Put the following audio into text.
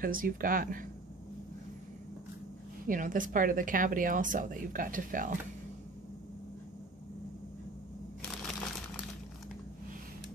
Because you've got, you know, this part of the cavity also that you've got to fill.